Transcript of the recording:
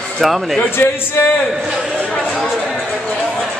Dominate. Go Jason!